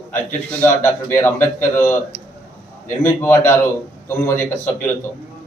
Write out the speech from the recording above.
అధ్యక్షులుగా doctor BR Ambedkar నిర్మింపబడ్డారు 9 మంది యొక్క సభ్యులతో.